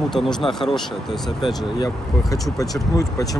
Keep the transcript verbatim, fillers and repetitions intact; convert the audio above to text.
Кому-то нужна хорошая, то есть, опять же, я хочу подчеркнуть, почему.